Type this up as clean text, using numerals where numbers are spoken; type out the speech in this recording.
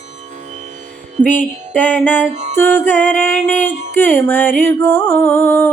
விட்டணத்துகரனுக்கு மருகோ.